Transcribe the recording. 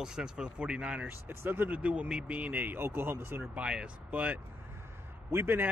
Sense for the 49ers. It's nothing to do with me being a Oklahoma Sooner bias, but we've been